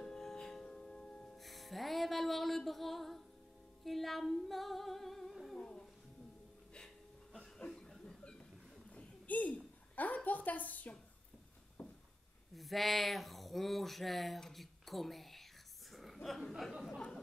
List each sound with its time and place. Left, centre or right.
0.0 s music: centre
1.3 s music: centre
3.8 s singing: centre
5.6 s music: centre
7.3 s chuckle: centre
8.9 s a sound: left
12.5 s speech: centre
14.4 s whispering: centre
15.9 s a sound: centre
16.2 s chuckle: centre